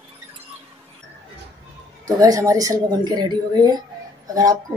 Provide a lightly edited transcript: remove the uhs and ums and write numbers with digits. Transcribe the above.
तो गाइस हमारी सलवा बन के रेडी हो गई है। अगर आपको।